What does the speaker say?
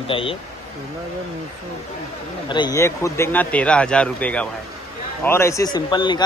ये। अरे ये खुद देखना 13,000 रुपये का भाई। और ऐसी सिंपल निकाल।